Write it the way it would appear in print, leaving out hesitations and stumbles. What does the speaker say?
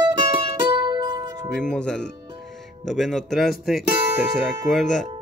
Subimos al noveno traste, tercera cuerda.